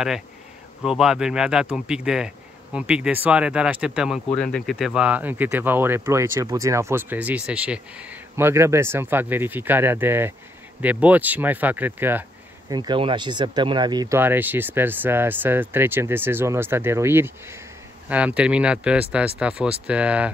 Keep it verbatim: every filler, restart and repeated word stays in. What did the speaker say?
Care probabil mi-a dat un pic de, un pic de soare, dar așteptăm în curând în câteva, în câteva ore ploie, cel puțin au fost prezise și mă grăbesc să-mi fac verificarea de, de boci. Mai fac, cred că, încă una și săptămâna viitoare și sper să, să trecem de sezonul ăsta de roiri. Am terminat pe ăsta, ăsta a fost.